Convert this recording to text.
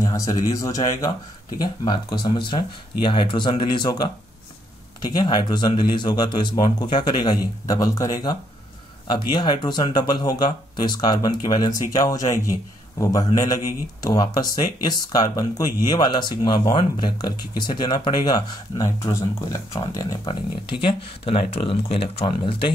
यहाँ से रिलीज हो जाएगा, ठीक है, बात को समझ रहे हैं, ये हाइड्रोजन रिलीज होगा, ठीक है, हाइड्रोजन रिलीज होगा तो इस बॉन्ड को क्या करेगा, ये डबल करेगा। अब ये हाइड्रोजन डबल होगा तो इस कार्बन की वैलेंसी क्या हो जाएगी, वो बढ़ने लगेगी। तो वापस से इस कार्बन को ये वाला sigma bond break करके किसे देना पड़ेगा, नाइट्रोजन को इलेक्ट्रॉन देने पड़ेंगे, ठीक है। तो नाइट्रोजन को इलेक्ट्रॉन मिलते